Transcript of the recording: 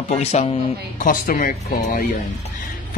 Pong isang customer ko, ayan.